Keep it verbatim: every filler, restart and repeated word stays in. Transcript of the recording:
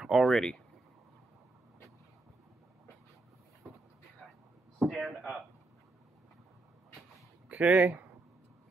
Already. Stand up. Okay.